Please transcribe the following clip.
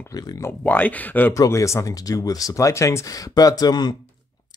really know why. Probably has something to do with supply chains, but.